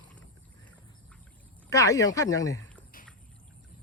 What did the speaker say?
กล้าอีหยังพันหยังนี่